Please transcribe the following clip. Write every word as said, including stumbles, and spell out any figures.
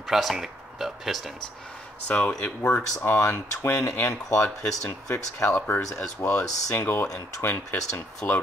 Compressing the, the pistons. So it works on twin and quad piston fixed calipers as well as single and twin piston floating.